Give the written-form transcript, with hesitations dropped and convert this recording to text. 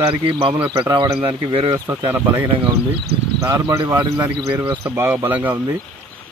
దానికి మామూలుగా పెట్రా వాడిన దానికి వేరు వ్యవస్థ చాలా బలహీనంగా ఉంది. నార్మల్ వాడిన దానికి వేరు వ్యవస్థ బాగా బలంగా ఉంది.